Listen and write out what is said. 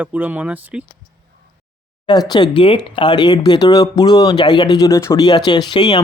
পুরো মনাস্ট্রি। হচ্ছে গেট, আর এর ভেতরে পুরো জায়গাটি জুড়ে ছড়িয়ে আছে সেই।